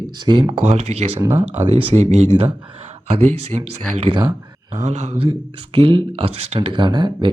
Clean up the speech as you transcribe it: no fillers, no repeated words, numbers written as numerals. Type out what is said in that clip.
Same qualification தான், அதே same age தான், அதே சேம் சேல்ரி தான். நாலாவது ஸ்கில் அசிஸ்டண்ட்டுக்கான.